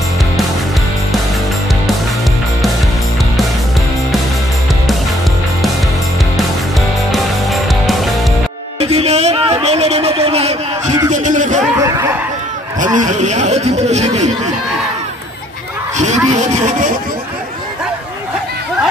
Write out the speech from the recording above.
شيدي ۾ ته مولو ۾ مزو ناهي. شيدي جو دل رکو. ڀلي جوڙي آ هوٿي پوٽو شيدي. شيدي هوٿي پوٽو.